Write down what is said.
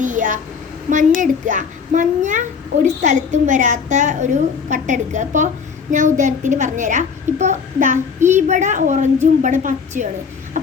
ചെയ്യുക, മഞ്ഞ എടുക്കുക. മഞ്ഞ ഒരു സ്ഥലത്തും വരാത്ത ഒരു കട്ടെടുക്കുക. ഇപ്പോൾ ഞാൻ ഉദാഹരണത്തിന് പറഞ്ഞുതരാം. ഇപ്പോൾ ദാ ഇവിടെ ഓറഞ്ചും ഇവിടെ പച്ചയാണ്.